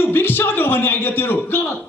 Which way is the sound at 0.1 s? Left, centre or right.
Left.